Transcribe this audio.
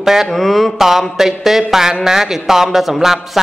ពេទ្យតមតិចទេប៉ានណាគេតមដល់សម្លាប់។